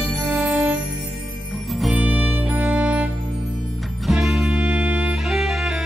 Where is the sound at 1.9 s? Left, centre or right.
Right.